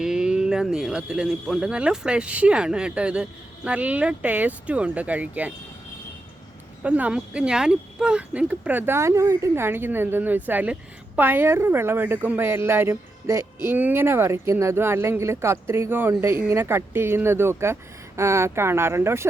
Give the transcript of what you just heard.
നല്ല നീളത്തിൽ നിൽപ്പുണ്ട്. നല്ല ഫ്ലഷിയാണ് കേട്ടോ ഇത്. നല്ല ടേസ്റ്റും ഉണ്ട് കഴിക്കാൻ. അപ്പം ഞാനിപ്പോൾ നിങ്ങൾക്ക് പ്രധാനമായിട്ടും കാണിക്കുന്നത് എന്തെന്ന് വെച്ചാൽ, പയർ വിളവെടുക്കുമ്പോൾ എല്ലാവരും ഇത് ഇങ്ങനെ പറിക്കുന്നതും അല്ലെങ്കിൽ കത്രിക കൊണ്ട് ഇങ്ങനെ കട്ട് ചെയ്യുന്നതുമൊക്കെ കാണാറുണ്ട്. പക്ഷെ